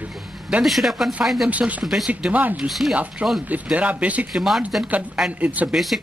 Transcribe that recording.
Then they should have confined themselves to basic demands. You see, after all, if there are basic demands, then and it's a basic